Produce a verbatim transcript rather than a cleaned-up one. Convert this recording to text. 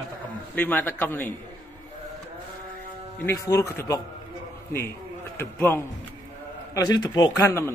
Lima tekem nih. Ini full gedebok. Nih, gedebong. Kalau sini debogan, teman.